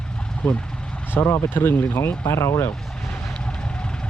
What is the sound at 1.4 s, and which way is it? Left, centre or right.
Speech, left.